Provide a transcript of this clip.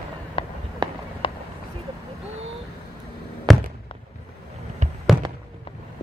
See the people?